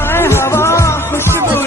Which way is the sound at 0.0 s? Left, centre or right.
Centre.